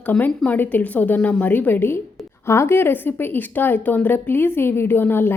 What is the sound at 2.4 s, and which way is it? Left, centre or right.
A woman's voice, left.